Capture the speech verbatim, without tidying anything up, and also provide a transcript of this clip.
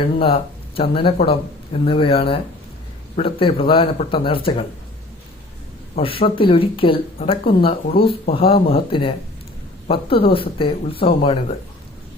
എണ്ണ, ചന്ദനക്കുടം എന്നിവയാണ് ഇവിടുത്തെ പ്രധാനപ്പെട്ട നേർച്ചകൾ. വർഷത്തിലൊരിക്കൽ നടക്കുന്ന ഉറൂസ് മഹാമഹത്തിന് പത്ത് ദിവസത്തെ ഉത്സവമാണിത്.